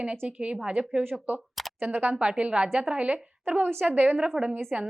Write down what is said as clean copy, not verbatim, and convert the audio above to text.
देण्याची खेळी भाजप खेळू शकतो. चंद्रकांत पाटील राज्यात राहिले तर भविष्यात देवेंद्र फडणवीस यांना.